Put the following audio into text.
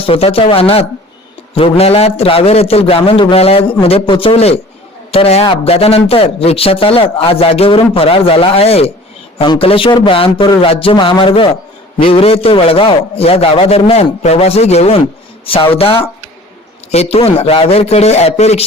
स्वतःच्या वाहनात रुग्णालयात रावेर येथील ग्रामीण रुग्णालयामध्ये पोहोचवले. तर या अपघातानंतर रिक्षा चालक आज जागेवरून फरार झाला आहे. अंकलेश्वर बऱ्हाणपूर राज्य महामार्ग विवरे ते वडगाव या गावादरम्यान प्रवासी घेऊन सावदा येथून रावेरकडे ॲपे रिक्षा.